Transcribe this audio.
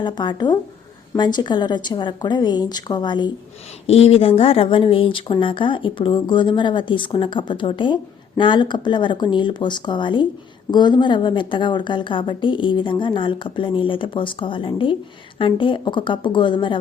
పాటు మంచి కలర్ వచ్చే వరకు కూడా వేయించుకోవాలి. ఈ విధంగా రవ్వను వేయించుకున్నాక ఇప్పుడు గోధుమ రవ్వ తీసుకున్న కప్పుతోటే 4 కప్పుల వరకు నీళ్లు పోసుకోవాలి. గోధుమ రవ్వ మెత్తగా ఉడకాలి కాబట్టి ఈ విధంగా 4 కప్పుల నీళ్ళు అయితే పోసుకోవాలండి. అంటే ఒక కప్పు గోధుమ రవ్వ.